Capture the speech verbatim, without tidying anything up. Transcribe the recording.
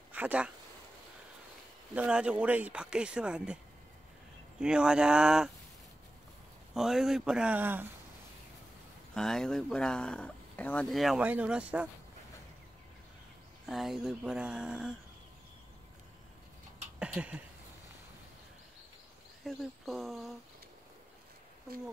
가자. 넌 아직 오래 밖에 있으면 안 돼. 준영 가자. 어이구 이뻐라. 아이고 이뻐라. 형아들이랑 많이 놀았어? 아이고 이뻐라. 아이고 이뻐.